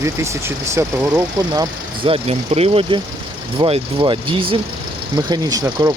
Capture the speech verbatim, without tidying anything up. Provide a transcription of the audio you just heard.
дві тисячі десятого року на задньому приводі, два і два дизель, механічна коробка.